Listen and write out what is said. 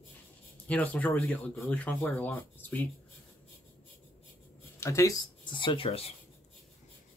You know, some strawberries get like really strong flavor, a lot sweet. I taste the citrus.